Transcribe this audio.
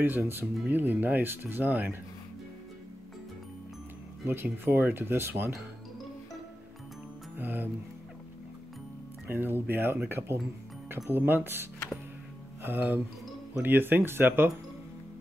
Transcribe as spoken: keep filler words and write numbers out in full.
And some really nice design. Looking forward to this one. Um, and it'll be out in a couple couple of months. Um, what do you think, Zeppo?